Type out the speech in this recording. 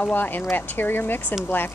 And Rat Terrier mix in black.